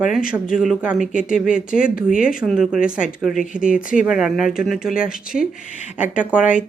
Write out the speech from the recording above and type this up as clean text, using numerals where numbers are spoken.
পারেন। সবজিগুলোকে আমি কেটে বেছে ধুয়ে সুন্দর করে সাইড করে রেখে দিয়েছি। এবার রান্নার জন্য চলে আসছি। একটা কড়াই।